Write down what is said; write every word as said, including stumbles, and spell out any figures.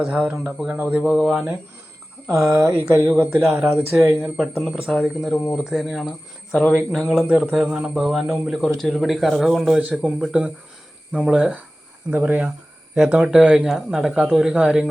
ആരാധനയുണ്ട്. അപ്പോൾ ഗണപതി ഭഗവാനെ ഈ കലിയുഗത്തിൽ ആരാധിച്ചു കഴിഞ്ഞാൽ പെട്ടെന്ന് പ്രസാദിക്കുന്ന ഒരു മൂർത്തി തന്നെയാണ്. സർവ്വവിഘ്നങ്ങളും തീർത്തു തരുന്നതാണ്. ഭഗവാന്റെ മുമ്പിൽ കുറച്ച് ഒരു പിടി കറുക കൊണ്ടുവച്ച് കുമ്പിട്ട് നമ്മൾ എന്താ പറയുക, ഏത്തമിട്ട് കഴിഞ്ഞാൽ നടക്കാത്ത ഒരു കാര്യങ്ങളും.